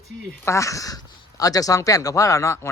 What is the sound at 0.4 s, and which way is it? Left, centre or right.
A man's voice, centre.